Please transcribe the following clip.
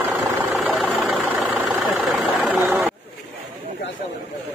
(no speech)